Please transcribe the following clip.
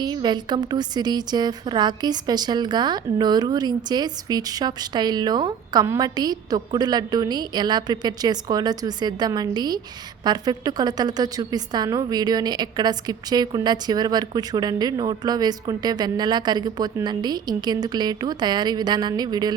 Welcome to Siri chef. Rakhi స్పెషల్గా నోరూరించే sweet shop స్టైల్లో కమ్మటి తొక్కుడు లడ్డూని ఎలా ప్రిపేర్ చేసుకోవాలో చూసేద్దామండి. పర్ఫెక్ట్ కొలతలతో చూపిస్తాను. వీడియోని ఎక్కడ స్కిప్ చేయకుండా చివరి వరకు చూడండి. నోట్లో వేసుకుంటే వెన్నెలా కరిగిపోతుందండి. ఇంకెందుకు లేటు, తయారీ విధానాన్ని వీడియోలో.